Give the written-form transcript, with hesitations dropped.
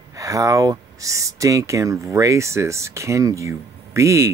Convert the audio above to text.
How stinking racist can you be?